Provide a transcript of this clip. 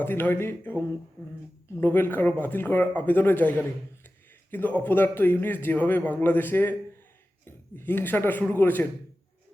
বাতিল হয়নি এবং নোবেল কারো বাতিল করার আবেদনের জায়গা নেই। কিন্তু অপদার্থ ইউনূস যেভাবে বাংলাদেশে হিংসাটা শুরু করেছেন।